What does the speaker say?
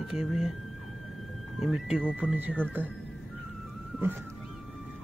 ये भी है, ये मिट्टी को ऊपर नीचे करता है।